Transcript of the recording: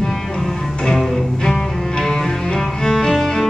(no speech)